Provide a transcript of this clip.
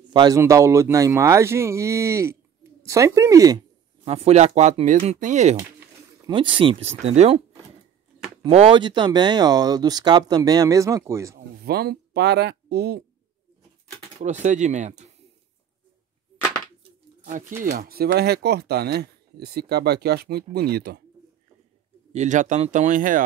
Faz um download na imagem e só imprimir. Na folha A4 mesmo não tem erro. Muito simples, entendeu? Molde também, ó, dos cabos também é a mesma coisa. Então, vamos para o procedimento. Aqui, ó, você vai recortar, né? Esse cabo aqui eu acho muito bonito, ó. E ele já tá no tamanho real.